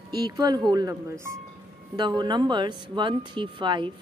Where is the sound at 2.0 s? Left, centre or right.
Centre.